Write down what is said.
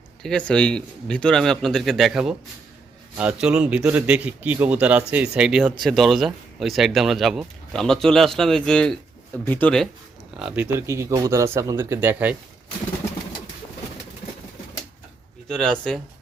ঠিক আছে, ওই ভিতরে আমি আপনাদেরকে দেখাবো। আর চলুন ভিতরে দেখি কি কবুতর আছে। এই সাইডে হচ্ছে দরজা, ওই সাইড দিয়ে আমরা যাব। তো আমরা চলে আসলাম এই যে ভিতরে। ভিতরে কি কি কবুতর আছে আপনাদেরকে দেখাই। ভিতরে আছে।